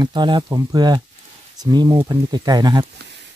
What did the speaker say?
ต่อแล้วครับผม เพื่อสิมีหมู่เพิ่นอยู่ใกล้ๆ นะครับ